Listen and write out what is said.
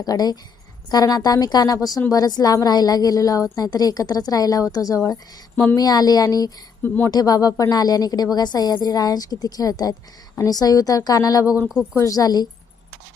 कडे, कारण आता आम्ही कानापासून बरंच लांब राहायला गेलेलो आहोत, नाहीतर एकत्रच राहायला होतो जवळ. मम्मी आली आणि मोठे बाबा पण आले आणि इकडे बघा सह्याद्री, रायांश किती खेळत आहेत आणि सयू तर कानाला बघून खूप खुश झाली.